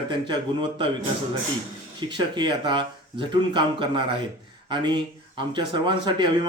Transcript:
त्यांच्या गुणवत्ता विकासासाठी शिक्षक हे आता झटून काम करणार आहेत आणि आमच्या सर्वांसाठी अभिमान.